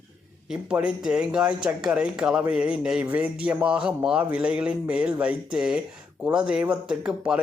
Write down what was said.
இப்படி தேங்காய் சர்க்கரை கலவையை நைவேத்தியமாக மாவிலைகளின் மேல் வைத்தே குலதெய்வத்துக்கு.